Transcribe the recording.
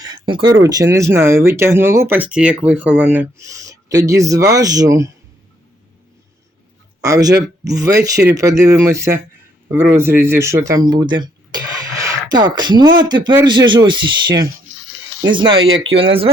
Ну, коротше, не знаю, витягну лопасті, як вихолоне. Тоді зважу, а вже ввечері подивимося в розрізі, що там буде. Так, ну а тепер же ж ось іще. Не знаю, як його назвати.